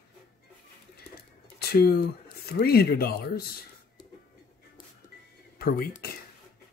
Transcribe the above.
To $300 per week.